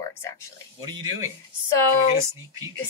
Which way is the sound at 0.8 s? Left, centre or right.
Centre.